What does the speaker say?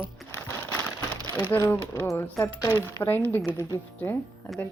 ಇದರು surprise ಫ್ರೆಂಡಿಗಿದು gift. ಅದೆಲ್ಲ.